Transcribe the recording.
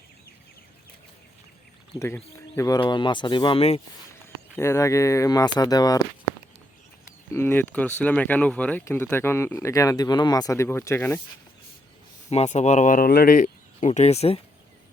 দেখেন এবার আবার মাছা দিব। আমি এর আগে মাছা দেওয়ার নিয়ত করছিলাম এখানে উপরে, কিন্তু এখন এখানে দিব না, মাছা দিব হচ্ছে এখানে। মাছা বরাবর অলরেডি উঠে গেছে।